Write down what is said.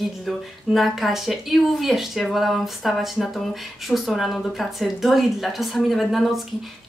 Lidlu na kasie i uwierzcie, wolałam wstawać na tą 6 rano do pracy, do Lidla, czasami nawet na nocki,